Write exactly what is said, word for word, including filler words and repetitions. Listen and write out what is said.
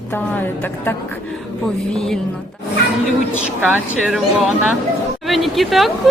Літаю так, так повільно. Лючка червона. Ви, Нікіта.